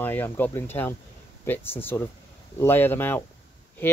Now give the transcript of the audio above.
Goblintown bits and sort of layer them out here.